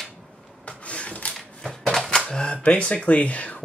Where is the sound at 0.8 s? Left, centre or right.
Left.